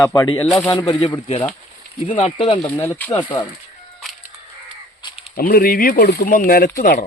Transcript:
പടി എല്ലാ സാധനവും പരിചയപ്പെടുത്തി തരാം. ഇത് നട്ടതുണ്ട്, നിലത്ത് നട്ടതാണ്. നമ്മൾ റിവ്യൂ കൊടുക്കുമ്പോൾ നിലത്ത് നടണം.